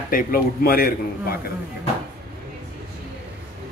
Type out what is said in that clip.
டைப்பில் உட் மாதிரியே இருக்கணும் பார்க்கறதுக்கு.